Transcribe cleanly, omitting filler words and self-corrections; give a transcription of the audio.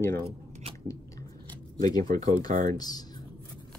looking for code cards.